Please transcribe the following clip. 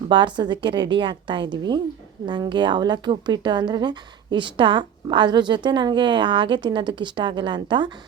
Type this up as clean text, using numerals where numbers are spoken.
ಬಾರಿಸೋದಕ್ಕೆ ready ಆಗ್ತಾಯಿದ್ವಿ. ನನಗೆ ಅವಲಕ್ಕಿ ಉಪ್ಪಿಟ್ಟು ಅಂದ್ರೇ ಇಷ್ಟ. ಅದ್ರ ಜೊತೆ ನನಗೆ ಹಾಗೆ ತಿನ್ನೋದಕ್ಕೆ ಇಷ್ಟ ಆಗಲ್ಲ ಅಂತ.